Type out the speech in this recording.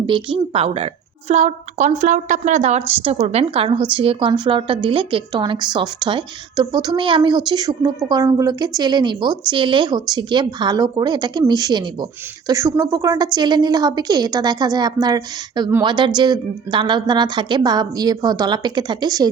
Baking powder. কর্নফ্লাওয়ারটা আপনারা দেওয়ার চেষ্টা করবেন, কারণ হচ্ছে গিয়ে কর্নফ্লাওয়ারটা দিলে কেকটা অনেক সফট হয়। তো প্রথমেই আমি হচ্ছে শুকনো উপকরণগুলোকে চেলে নিব, চেলে হচ্ছে গিয়ে ভালো করে এটাকে মিশিয়ে নিব। তো শুকনো উপকরণটা চেলে নিলে হবে কি, এটা দেখা যায় আপনার ময়দার যে দানা দানা থাকে বা দলা পেকে থাকে সেই